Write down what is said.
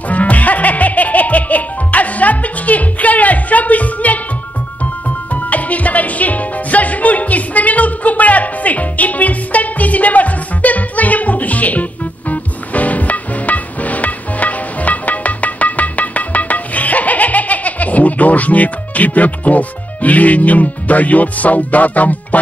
А шапочки хорошо бы снять. А теперь, товарищи, зажмурьтесь на минутку, братцы, и представьте себе ваше светлое будущее. Художник Кипятков. Ленин дает солдатам.